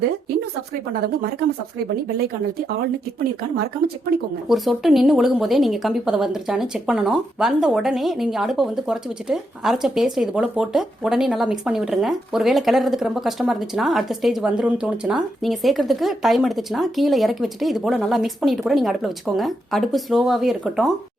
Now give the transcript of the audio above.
இன்னும் சப்ஸ்கிரைப் பண்ணாதவங்க மறக்காம சப்ஸ்கிரைப் பண்ணி பெல் ஐகான் அழுத்தி ஆல்னு கிளிக் பண்ணிருக்கான்னு மறக்காம செக் பண்ணிக்கோங்க. ஒரு சொட்டு நின்று ஒழுகும் போதே நீங்க கம்பி பதம் வந்துருச்சான்னு செக் பண்ணணும். வந்த உடனே நீங்க அடுப்பை வந்து குறைச்சி வச்சுட்டு அரைச்ச பேஸ்ட் இது போல போட்டு உடனே நல்லா மிக்ஸ் பண்ணி விட்டுருங்க. ஒருவேளை கிளறதுக்கு ரொம்ப கஷ்டமா இருந்துச்சுன்னா, அடுத்த ஸ்டேஜ் வந்துரும்னு தோணுச்சுன்னா, நீங்க சேர்க்கறதுக்கு டைம் எடுத்துச்சுன்னா கீழே இறக்கி வச்சுட்டு இது போல நல்லா மிக்ஸ் பண்ணிட்டு கூட நீங்க அடுப்புல வச்சுக்கோங்க. அடுப்பு ஸ்லோவாவே இருக்கட்டும்.